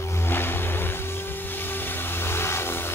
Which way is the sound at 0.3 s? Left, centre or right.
Left.